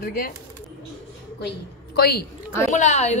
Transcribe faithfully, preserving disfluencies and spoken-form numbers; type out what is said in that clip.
இருக்கேன். கொய். கொய். நம்மளா.